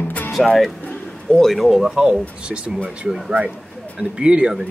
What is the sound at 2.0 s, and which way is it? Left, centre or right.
Speech, centre.